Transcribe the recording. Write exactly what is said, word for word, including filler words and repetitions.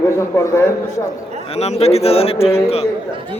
পরিবেশন করবেন। নামটা কি জানেন একটু?